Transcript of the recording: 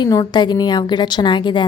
ನೋಡ್ತಾ ಇದ್ದೀನಿ ಯಾವ ಗಿಡ ಚೆನ್ನಾಗಿದೆ.